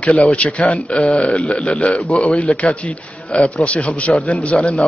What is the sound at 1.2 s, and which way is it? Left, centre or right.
Speech, left.